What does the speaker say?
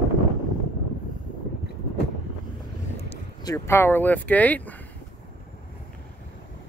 This is your power lift gate.